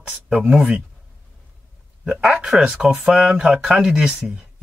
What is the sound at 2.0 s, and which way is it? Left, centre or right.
Speech, centre.